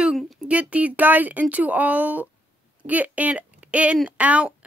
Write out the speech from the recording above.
To get these guys into all, get and in out.